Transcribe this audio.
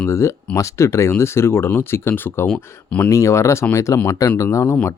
இருந்தது. Must try வந்து சிறுகுடலும் chicken சுக்காவும். நீங்கள் வர்ற சமயத்தில் மட்டன் இருந்தாலும் மட்டன்.